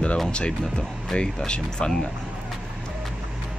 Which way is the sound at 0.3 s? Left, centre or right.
Left.